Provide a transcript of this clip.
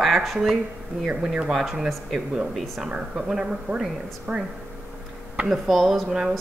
Actually, when you're watching this, it will be summer, but when I'm recording it, it's spring. And the fall is when I will